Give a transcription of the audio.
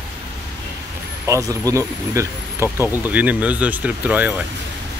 Азыр буну бир токтогулдук иним өздөштүрүп туруп аябай.